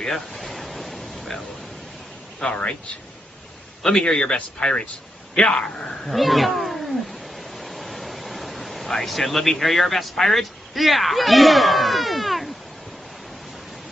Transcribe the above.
Yeah? Well, all right. Let me hear your best pirate. Yar! Yar! I said let me hear your best pirate. Yar! Yar!